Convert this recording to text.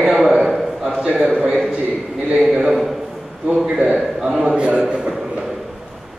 வைணவ அர்ச்சகர் பயிற்சி நிலையங்களும் துவக்கிட அனுமதி அளிக்கப்பட்டுள்ளது.